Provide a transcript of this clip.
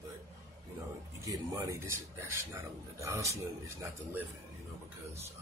But you know, you get money. The hustling is not the living, you know, because.